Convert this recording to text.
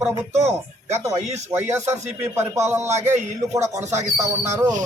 ప్రభుత్వం గత వైఎస్ఆర్సీపీ పరిపాలనలాగే వీళ్ళు కూడా కొనసాగిస్తూ ఉన్నారు.